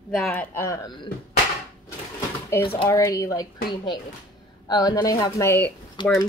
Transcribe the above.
that is already like pre-made. Oh, and then I have my worm